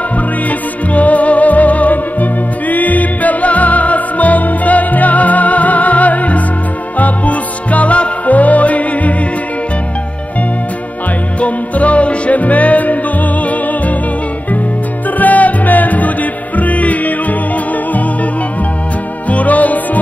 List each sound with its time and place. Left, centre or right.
0.5 s music: left
11.3 s music: left
15.1 s music: left
19.2 s music: left